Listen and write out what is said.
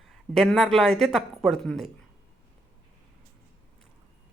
డిన్నర్లో అయితే తక్కువ పడుతుంది.